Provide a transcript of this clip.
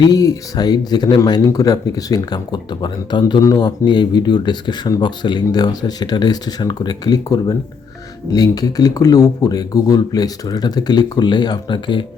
Free site যেখানে mining করে আপনি কিছু ইনকাম করতে পারেন। তার জন্য আপনি এই ভিডিও ডেসক্রিপশন বক্সে লিঙ্ক দেওয়া আছে, সেটা রেজিস্ট্রেশন করে ক্লিক করবেন। লিঙ্কে ক্লিক করলে উপরে Google play store, এটাতে ক্লিক করলেই আপনাকে